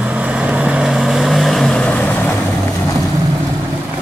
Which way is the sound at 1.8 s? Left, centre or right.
Centre.